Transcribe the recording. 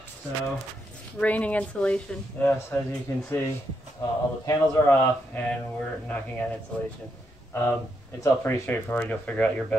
So, raining insulation. Yes, as you can see, all the panels are off and we're knocking out insulation. It's all pretty straightforward. You'll figure out your best.